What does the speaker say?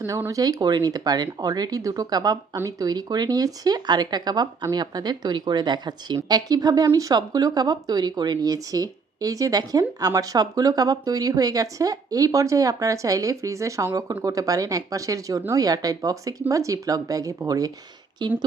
অনুযায়ী করে নিতে পারেন। অলরেডি দুটো কাবাব আমি তৈরি করে নিয়েছি, আরেকটা কাবাব আমি আপনাদের তৈরি করে দেখাচ্ছি। একইভাবে আমি সবগুলো কাবাব তৈরি করে নিয়েছি। এই যে দেখেন, আমার সবগুলো কাবাব তৈরি হয়ে গেছে। এই পর্যায়ে আপনারা চাইলে ফ্রিজে সংরক্ষণ করতে পারেন এক মাসের জন্য এয়ারটাইট বক্সে কিংবা জিপলক ব্যাগে ভরে। কিন্তু